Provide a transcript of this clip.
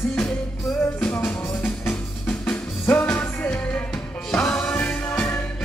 First. So I say, shine.